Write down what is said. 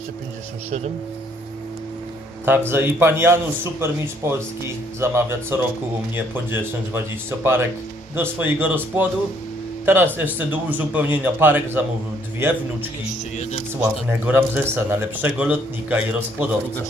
57. Także i pan Janusz, supermistrz Polski, zamawia co roku u mnie po 10-20 parek do swojego rozpłodu. Teraz jeszcze do uzupełnienia parek zamówił dwie wnuczki sławnego Ramzesa, najlepszego lotnika i rozpłodowca.